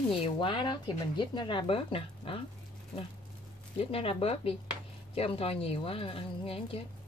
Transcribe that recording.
Nhiều quá đó thì mình dít nó ra bớt nè, đó nè, dít nó ra bớt đi, chứ không thôi nhiều quá ăn ngán chết.